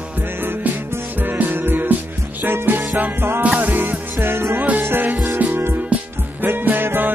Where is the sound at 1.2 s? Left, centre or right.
Right.